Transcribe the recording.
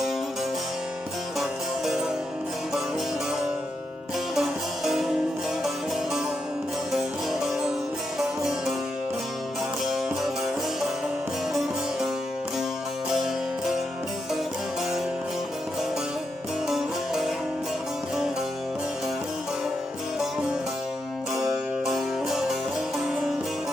(no speech)